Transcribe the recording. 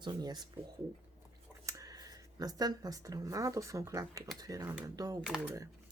Nie spuchł. Następna strona to są klapki otwierane do góry.